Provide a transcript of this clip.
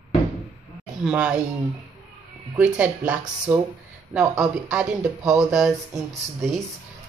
My grated black soap. Now I'll be adding the powders into this.